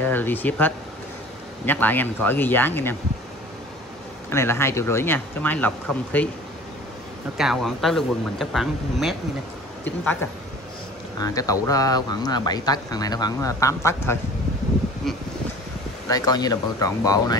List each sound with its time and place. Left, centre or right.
0.0 s speech: centre
4.3 s speech: centre
7.3 s a man's voice: centre
11.1 s a man's voice: centre
16.1 s speech: centre